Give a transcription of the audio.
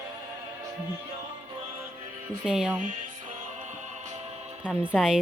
드세요. 감사의.